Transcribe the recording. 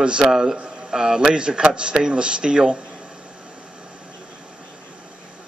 Was laser cut stainless steel.